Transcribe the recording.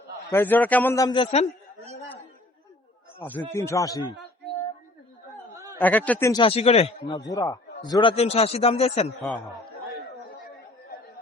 ভাই, জোড়া কেমন দাম দিয়েছেন? আছে 380। এক একটা 380 করে? না, জোড়া। জোড়া 380 দাম দিয়েছেন? হ্যাঁ।